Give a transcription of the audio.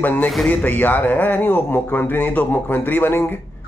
बनने के लिए तैयार हैं, यानी वो मुख्यमंत्री नहीं तो उप मुख्यमंत्री बनेंगे।